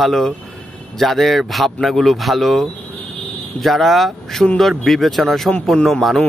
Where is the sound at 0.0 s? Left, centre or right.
Centre.